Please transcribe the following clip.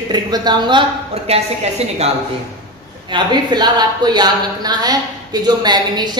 Trick बताऊंगा और कैसे कैसे निकालते हैं। अभी फिलहाल आपको याद रखना है कि जो मैग्नीशियम।